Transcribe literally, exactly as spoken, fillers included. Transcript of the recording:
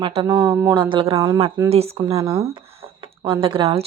Mutton మూడు వందల గ్రాములు మటన్ తీసుకున్నాను. వంద గ్రాములు.